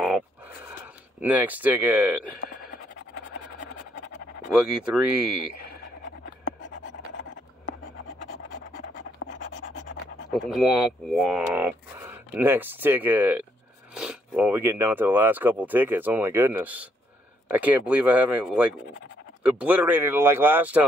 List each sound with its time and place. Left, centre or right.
1.2 s speech: centre
4.5 s speech: centre
6.0 s scratch: left
10.3 s speech: centre